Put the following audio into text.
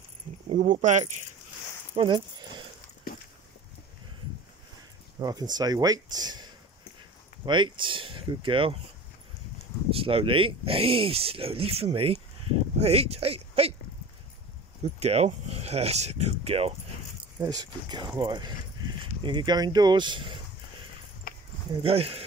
We'll walk back. Come on then. I can say wait. Wait. Good girl. Slowly. Hey, slowly for me. Wait, hey, hey. Good girl. That's a good girl. That's a good girl. Right. You can go indoors. There we go.